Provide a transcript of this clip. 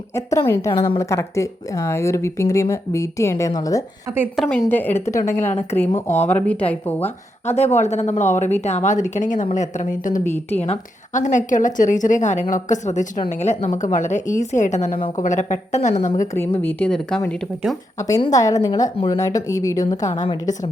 എത്ര മിനിറ്റാണ് നമ്മൾ കറക്റ്റ് ഈ ഒരു whipping cream beat ചെയ്യേണ്ടതെന്നുള്ളത്. അപ്പോൾ എത്ര മിനിറ്റ് എടുത്തിട്ടുണ്ടെങ്കിലാണ് cream over beat ആയി പോവുക. അതേപോലെ തന്നെ നമ്മൾ ഓവർ ബീറ്റ് ആവാതിരിക്കണമെങ്കിൽ നമ്മൾ എത്ര മിനിറ്റ് ഒന്ന് ബീറ്റ് ചെയ്യണം. അങ്ങനെയൊക്കെയുള്ള ചെറിയ ചെറിയ കാര്യങ്ങളൊക്കെ ശ്രദ്ധിച്ചിട്ടുണ്ടെങ്കിൽ നമുക്ക് വളരെ ഈസി ആയിട്ട് തന്നെ നമുക്ക് വളരെ പെട്ടെന്ന് തന്നെ നമുക്ക് ക്രീം ബീറ്റ് ചെയ്തെടുക്കാൻ വേണ്ടിയിട്ട് പറ്റും. അപ്പോൾ എന്തായാലും നിങ്ങൾ മുഴുവനായിട്ടും ഈ വീഡിയോ ഒന്ന് കാണാൻ വേണ്ടിയിട്ട് ശ്രമിക്കുക.